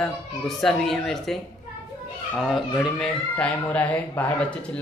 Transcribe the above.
गुस्सा भी है मेरे से। और घड़ी में टाइम हो रहा है, बाहर बच्चे चिल्ला।